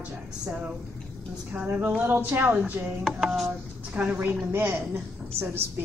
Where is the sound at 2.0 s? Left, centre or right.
Right.